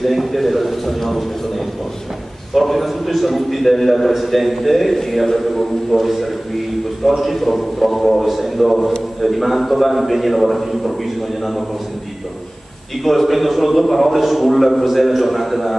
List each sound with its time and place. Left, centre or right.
0.0 s a sound: centre
2.5 s a man's voice: centre
13.0 s a man's voice: centre